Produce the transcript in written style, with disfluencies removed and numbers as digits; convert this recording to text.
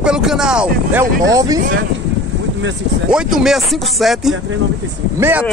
Pelo canal é o 9 8657 8657 6395.